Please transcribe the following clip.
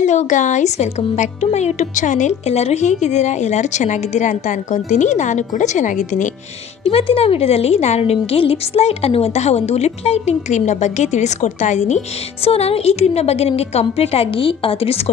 Hello guys, welcome back to my YouTube channel. ಎಲ್ಲರೂ ಹೇಗಿದ್ದೀರಾ? ಎಲ್ಲರೂ ಚೆನ್ನಾಗಿದ್ದೀರಾ ಅಂತ ಅನ್ಕೊತೀನಿ. ನಾನು ಕೂಡ ಚೆನ್ನಾಗಿದ್ದೀನಿ. ಇವತ್ತಿನ ವಿಡಿಯೋದಲ್ಲಿ ನಾನು ನಿಮಗೆ ಲಿಪ್ಸ್ ಲೈಟ್ ಅನ್ನುವಂತಹ ಒಂದು ಲಿಪ್ ಲೈಟ್ನಿಂಗ್ ಕ್ರೀಮ್ನ ಬಗ್ಗೆ ತಿಳಿಸ್ಕೊಡ್ತಾ ಇದ್ದೀನಿ. ಸೊ ನಾನು ಈ ಕ್ರೀಮ್ನ ಬಗ್ಗೆ ನಿಮಗೆ ಕಂಪ್ಲೀಟಾಗಿ ತಿಳಿಸ್ಕೊಡ್ತೀನಿ.